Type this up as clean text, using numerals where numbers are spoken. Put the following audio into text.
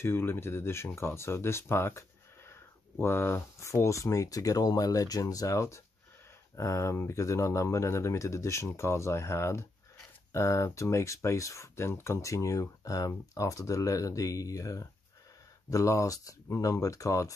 Two limited edition cards. So this pack forced me to get all my legends out because they're not numbered, and the limited edition cards I had to make space, then continue after the last numbered card.